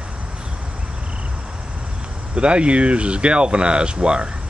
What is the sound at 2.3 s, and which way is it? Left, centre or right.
Speech, right.